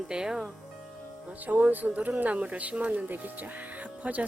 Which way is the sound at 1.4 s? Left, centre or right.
Right.